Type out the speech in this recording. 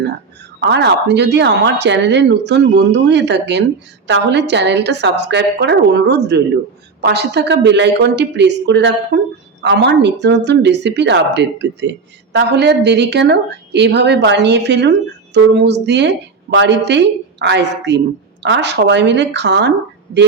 না। আর আপনি যদি আমার চ্যানেলে নতুন বন্ধু হয়ে থাকেন, তাহলে চ্যানেলটা সাবস্ক্রাইব করার অনুরোধ রইল। পাশে থাকা বেল আইকনটি প্রেস করে রাখুন আমার নিত্য নতুন রেসিপির আপডেট পেতে। তাহলে আর দেরি কেন, এইভাবে বানিয়ে ফেলুন তরমুজ দিয়ে বাড়িতেই আইসক্রিম, আর সবাই মিলে খান।